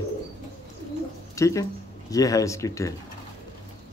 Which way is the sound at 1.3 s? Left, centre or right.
Centre.